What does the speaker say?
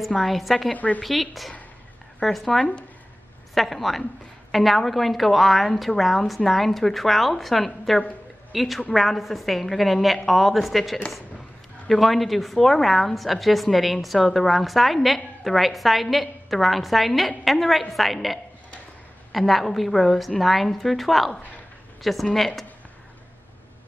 My second repeat, first one, second one. And now we're going to go on to rounds 9 through 12. So each round is the same. You're going to knit all the stitches. You're going to do 4 rounds of just knitting. So the wrong side knit, the right side knit, the wrong side knit, and the right side knit. And that will be rows 9 through 12. Just knit.